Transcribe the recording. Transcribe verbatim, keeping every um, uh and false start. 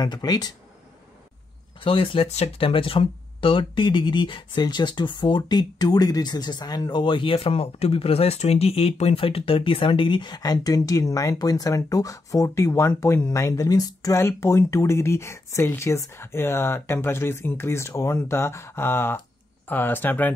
Triple eight. So guys, let's check the temperature from thirty degree Celsius to forty-two degrees Celsius, and over here from, to be precise, twenty-eight point five to thirty-seven degree and twenty-nine point seven to forty-one point nine. That means twelve point two degree Celsius uh, temperature is increased on the uh, uh, Snapdragon.